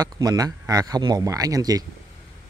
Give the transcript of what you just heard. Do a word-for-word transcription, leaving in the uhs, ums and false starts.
Đất của mình á à, không màu mãi nha anh chị.